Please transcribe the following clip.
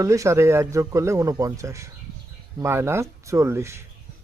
40 আর এই 1 যোগ করলে 49, মাইনাস 40।